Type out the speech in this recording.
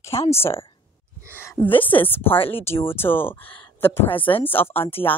cancer. This is partly due to the presence of antioxidants.